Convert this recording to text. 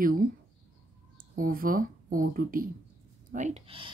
U over O to T, right?